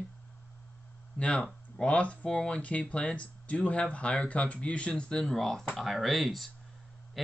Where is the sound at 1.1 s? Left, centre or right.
Left.